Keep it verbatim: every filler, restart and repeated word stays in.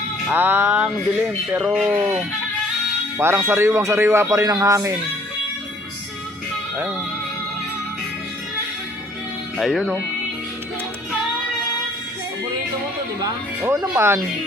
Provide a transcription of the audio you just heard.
Ang dilim pero parang sariwang-sariwa pa rin ang hangin. Ayun. Ayun oh. Paborito mo to, di ba? Oo naman.